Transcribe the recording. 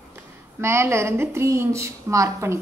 மேலேருந்து 3 inch mark பண்ணி.